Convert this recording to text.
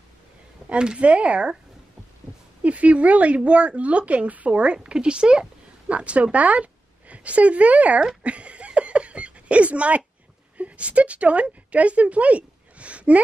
And there, if you really weren't looking for it, could you see it? Not so bad. So there is my stitched on Dresden plate.